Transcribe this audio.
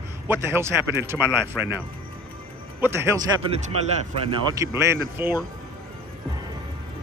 What the hell's happening to my life right now? What the hell's happening to my life right now? I keep landing 4.